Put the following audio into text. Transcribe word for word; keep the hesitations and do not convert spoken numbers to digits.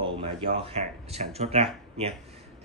Mà do hãng sản xuất ra nha.